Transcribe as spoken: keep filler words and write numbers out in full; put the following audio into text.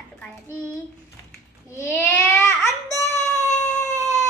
가야지. 예, 안 돼!